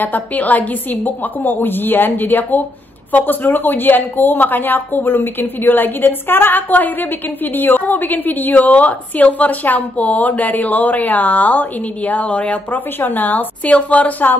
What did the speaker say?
Tapi lagi sibuk, aku mau ujian, jadi aku fokus dulu ke ujianku, makanya aku belum bikin video lagi. Dan sekarang aku akhirnya bikin video. Aku mau bikin video silver shampoo dari L'Oreal. Ini dia L'Oreal Professionnel Silver